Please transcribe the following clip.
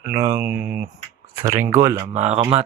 Ng sarenggola, mga kamatik.